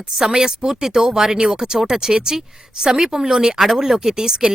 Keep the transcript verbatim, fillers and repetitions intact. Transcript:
సమయస్ఫూర్తితో వారిని ఒకచోట చేర్చి సమీపంలోని అడవుల్లోకి తీసుకెళ్లి.